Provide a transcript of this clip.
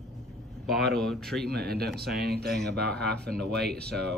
Bottle of treatment and didn't say anything about having to wait, so